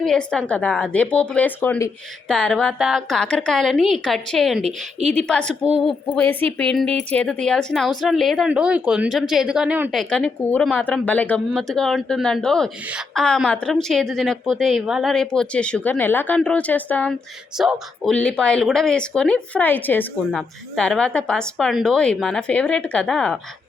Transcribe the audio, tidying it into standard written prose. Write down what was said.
వేస్తాం కదా, అదే పోపు వేసుకోండి. తర్వాత కాకరకాయలని కట్ చేయండి. ఇది పసుపు ఉప్పు వేసి పిండి చేదు తీయాల్సిన అవసరం లేదండో, కొంచెం చేదుగానే ఉంటాయి కానీ కూర మాత్రం భలే గమ్మత్తుగా ఉంటుందండో. ఆ మాత్రం చేదు తినకపోతే ఇవాళ రేపు వచ్చే షుగర్ని ఎలా కంట్రోల్ చేస్తాం? సో ఉల్లిపాయలు కూడా వేసుకొని ఫ్రై చేసుకుందాం. తర్వాత పసుపు అండోయ్, మన ఫేవరెట్ కదా.